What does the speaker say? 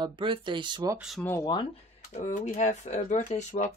Birthday swap, small one. We have a birthday swap.